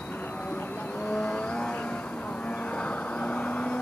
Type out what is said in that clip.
11:16 on.